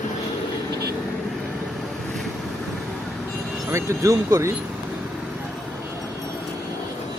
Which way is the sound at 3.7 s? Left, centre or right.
Right.